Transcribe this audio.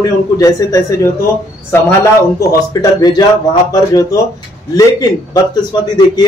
ने उनको जैसे तैसे जो है तो संभाला, उनको हॉस्पिटल भेजा वहां पर जो है तो। लेकिन बदकिस्मती देखिए,